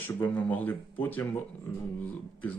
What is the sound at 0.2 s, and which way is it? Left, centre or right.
Speech, centre.